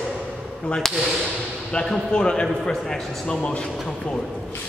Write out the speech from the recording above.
And like this. But I come forward on every first action, slow motion, come forward.